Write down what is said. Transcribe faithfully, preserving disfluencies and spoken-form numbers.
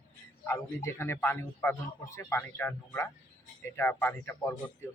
আর উনি যেখানে পানি উৎপাদন করছে পানিটা নোংরা, এটা পানিটা পরবর্তী।